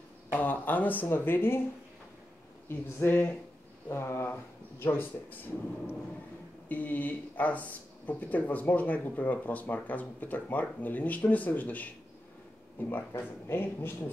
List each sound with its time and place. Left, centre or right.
0.3 s speech: left
2.7 s speech: left
12.9 s speech: left